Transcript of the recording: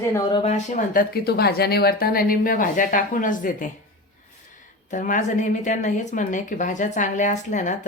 नवरोबा असे म्हणतात की तू भाज्या निवडताना निम्म्या भाज्या टाकूनच देते. तर माझं नेहमी त्यांना हेच म्हणणं आहे की भाज्या चांगल्या असल्या ना.